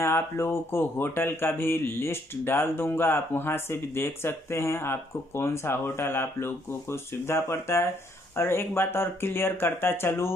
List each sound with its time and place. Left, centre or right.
0.0 s speech: left